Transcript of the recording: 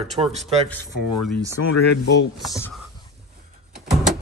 Torque specs for the cylinder head bolts.